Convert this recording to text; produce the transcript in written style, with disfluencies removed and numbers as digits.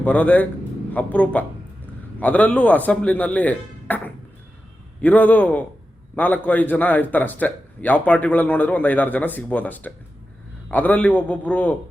ಬರೋದೇ ಅಪರೂಪ. ಅದರಲ್ಲೂ ಅಸೆಂಬ್ಲಿನಲ್ಲಿ ಇರೋದು 4-5 ಜನ ಇರ್ತಾರೆ ಅಷ್ಟೇ. ಯಾವ ಪಾರ್ಟಿಗಳಲ್ಲಿ ನೋಡಿದ್ರು ಒಂದು 5-6 ಜನ ಸಿಗ್ಬೋದು ಅಷ್ಟೇ. ಅದರಲ್ಲಿ ಒಬ್ಬೊಬ್ಬರು.